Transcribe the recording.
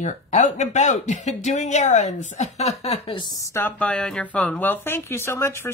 You're out and about doing errands. Stop by on your phone. Well, thank you so much for